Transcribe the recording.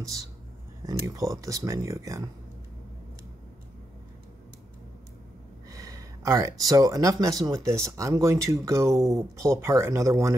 And you pull up this menu again. All right, so enough messing with this. I'm going to go pull apart another one